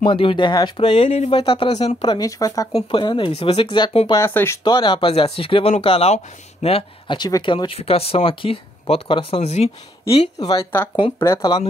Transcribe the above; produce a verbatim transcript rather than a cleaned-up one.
Mandei os dez reais pra ele, ele vai estar trazendo pra mim, a gente vai estar acompanhando aí. Se você quiser acompanhar essa história, rapaziada, se inscreva no canal, né? Ative aqui a notificação aqui, bota o coraçãozinho e vai estar completa lá no